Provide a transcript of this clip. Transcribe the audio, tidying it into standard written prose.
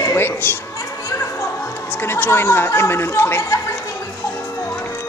Which is going to join her imminently. Everything we've hoped for.